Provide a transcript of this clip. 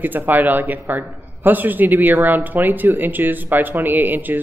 Gets a $5 gift card. Posters need to be around 22 inches by 28 inches.